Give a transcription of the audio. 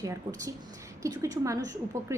Share করছি। কিছু কিছু মানুষ উপকৃত।